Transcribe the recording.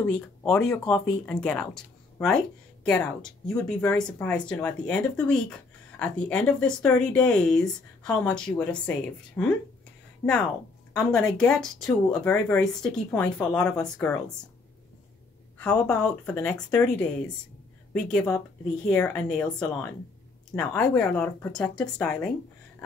Week, order your coffee and get out, right? Get out. You would be very surprised to know at the end of the week, at the end of this 30 days, how much you would have saved. Now, I'm going to get to a very, very sticky point for a lot of us girls. How about for the next 30 days, we give up the hair and nail salon? Now, I wear a lot of protective styling.